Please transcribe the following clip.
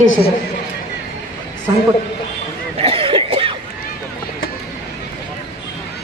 Sangkot.